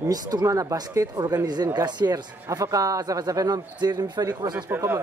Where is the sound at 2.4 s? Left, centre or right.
Right.